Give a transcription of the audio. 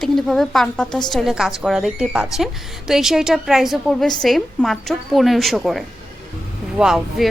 কিন্তু ভাবে পান পাতা স্টাইলে কাজ করা দেখতেই পাচ্ছেন। তো এই শাড়িটার প্রাইসও পড়বে সেম, মাত্র 1500 করে। ওয়াও।